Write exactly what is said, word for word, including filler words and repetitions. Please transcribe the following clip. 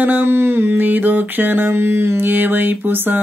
క్షణం ఇదో క్షణం ఏ వైపు.